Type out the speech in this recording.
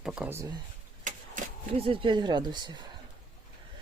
Показує. 35 градусів.